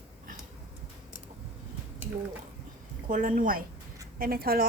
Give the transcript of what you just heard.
อยู่คนละหน่วยให้ไม่ทะเลาะ